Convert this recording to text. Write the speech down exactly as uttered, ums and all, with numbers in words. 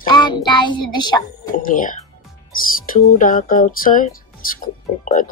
And that is in the shop. Yeah. It's too dark outside. It's like.